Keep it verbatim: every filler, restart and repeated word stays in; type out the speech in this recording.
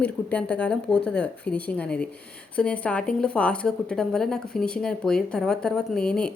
మీరు కుట్టేంతకాలం పోతుంది ఫినిషింగ్ అనేది. సో నేను స్టార్టింగ్లో ఫాస్ట్గా కుట్టడం వల్ల నాకు ఫినిషింగ్ అనేది పోయేది. తర్వాత తర్వాత నేనే.